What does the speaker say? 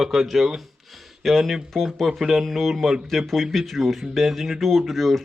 Bakacağız. Yani pompa falan normal, depoyu bitiriyorsun, benzini dolduruyorsun.